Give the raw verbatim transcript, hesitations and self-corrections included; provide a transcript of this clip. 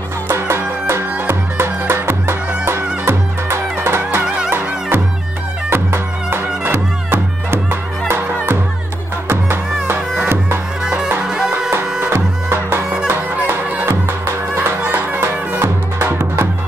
(no speech)